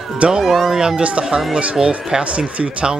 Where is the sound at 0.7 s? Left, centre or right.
Right.